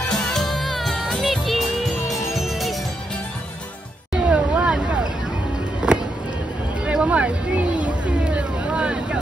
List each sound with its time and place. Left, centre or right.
0.1 s music: centre
4.3 s vehicle: centre
5.8 s music: centre
6.9 s a sound: centre
8.4 s vehicle: centre